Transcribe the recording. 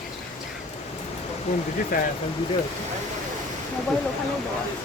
কোন দিকে? মোবাইল ওখানেই দেওয়া।